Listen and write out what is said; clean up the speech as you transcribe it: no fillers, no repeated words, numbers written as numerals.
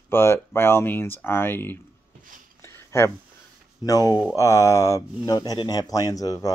But by all means, I have no, I didn't have plans of